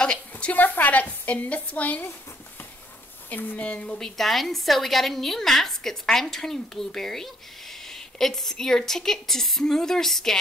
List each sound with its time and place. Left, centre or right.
0.0 s a sound: centre
0.5 s a woman's voice: left
3.3 s a woman's voice: left
3.6 s a woman's voice: left
4.0 s a woman's voice: centre